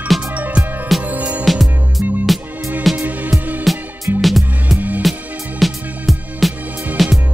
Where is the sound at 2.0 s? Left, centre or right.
Right.